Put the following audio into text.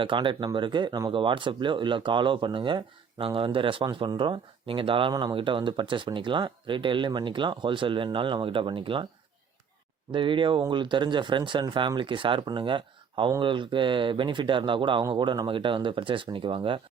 Contact நம்பருக்கு நமக்கு வாட்ஸ்அப்லையோ இல்லை காலோ பண்ணுங்கள். நாங்கள் வந்து ரெஸ்பான்ஸ் பண்ணுறோம். நீங்கள் தாராளமாக நம்மக்கிட்ட வந்து பர்ச்சேஸ் பண்ணிக்கலாம். ரீட்டைல்லையும் பண்ணிக்கலாம், ஹோல்சேல் வேணுனாலும் நம்மக்கிட்ட பண்ணிக்கலாம். இந்த வீடியோவை உங்களுக்கு தெரிஞ்ச ஃப்ரெண்ட்ஸ் அண்ட் ஃபேமிலிக்கு ஷேர் பண்ணுங்கள். அவங்களுக்கு பெனிஃபிட்டாக இருந்தால் கூட அவங்க கூட நம்மக்கிட்ட வந்து பர்ச்சேஸ் பண்ணிக்குவாங்க.